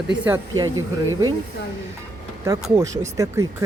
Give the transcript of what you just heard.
55 гривень. Також ось такий.